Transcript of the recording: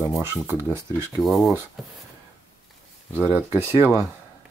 Машинка для стрижки волос. Зарядка села.